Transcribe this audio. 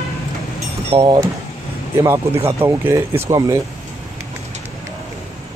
और ये मैं आपको दिखाता हूँ कि इसको हमने।